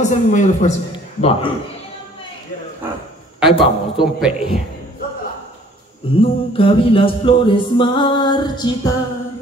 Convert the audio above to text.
Hacer mi mayor esfuerzo. Va. Ahí vamos, don Pey. Nunca vi las flores marchitar.